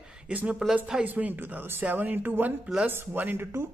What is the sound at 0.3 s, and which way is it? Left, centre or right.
Speech, centre.